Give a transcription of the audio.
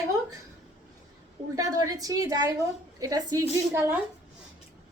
হোক, উল্টা ধরেছি, যাই হোক, এটা sea green colour.